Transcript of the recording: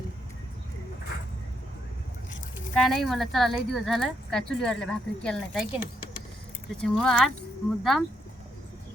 काय नाही, मला चला लई दिवस झालं काय चुलीवरल्या भाकरी केलं नाही, काय की नाही, त्याच्यामुळं आज मुद्दाम.